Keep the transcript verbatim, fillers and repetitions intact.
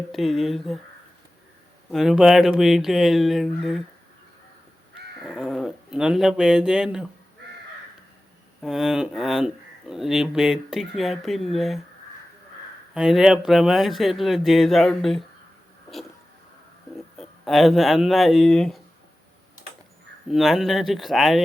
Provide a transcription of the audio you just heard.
ചെയ്ത ഒരുപാട് വീഡിയോയിലുണ്ട്. നല്ല പേജായിരുന്നു ഈ ബെറ്റിംഗ് ആപ്പിന്റെ. അതിന്റെ പ്രൊമോഷൻ ചെയ്തോണ്ട് അത് നന്നായി, നല്ലൊരു കാര്യം.